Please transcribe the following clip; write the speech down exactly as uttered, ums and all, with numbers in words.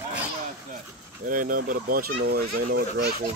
It ain't nothing but a bunch of noise. Ain't no aggression.